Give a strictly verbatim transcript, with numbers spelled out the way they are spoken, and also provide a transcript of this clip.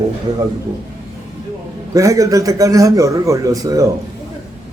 그래가지고 그 해결될 때까지 한 열흘 걸렸어요.